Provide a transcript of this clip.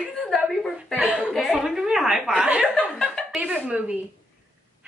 This does not mean we're fake, okay? Will someone give me a high five? Favorite movie?